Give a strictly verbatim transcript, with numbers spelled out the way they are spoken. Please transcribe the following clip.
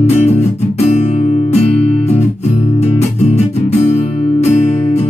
(no speech)